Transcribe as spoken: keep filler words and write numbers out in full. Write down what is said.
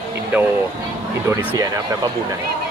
อินโด อินโดนีเซียนะครับ แล้วก็บรูไน